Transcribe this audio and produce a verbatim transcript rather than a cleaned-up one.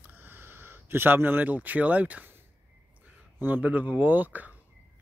Just having a little chill out on a bit of a walk.